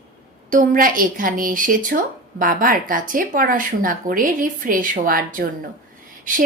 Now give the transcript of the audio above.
তোমরা এখানে এসেছো বাবার কাছে পড়াশোনা করে রিফ্রেশ হওয়ার জন্য।